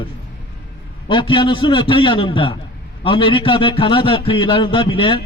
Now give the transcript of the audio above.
Okyanusun öte yanında, Amerika ve Kanada kıyılarında bile.